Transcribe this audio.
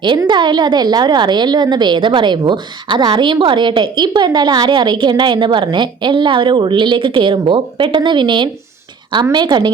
എന്തായാലും അത് എല്ലാവരും അറിയല്ലോ എന്ന് വേദ പറയുമ്പോൾ അത് അറിയുമ്പോൾ അറിയട്ടെ, ഇപ്പം എന്തായാലും ആരെ അറിയിക്കേണ്ട എന്ന് പറഞ്ഞ് എല്ലാവരും ഉള്ളിലേക്ക് കയറുമ്പോൾ പെട്ടെന്ന് വിനയൻ അമ്മയെ കണ്ടി.